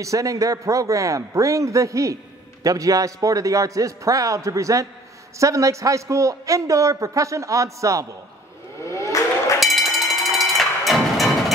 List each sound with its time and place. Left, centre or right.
0.0 s a man's voice: right
9.6 s music: centre